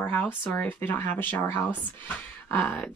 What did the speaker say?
house, or if they don't have a shower house.